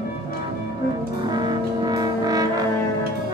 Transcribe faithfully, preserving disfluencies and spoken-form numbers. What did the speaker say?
(no speech)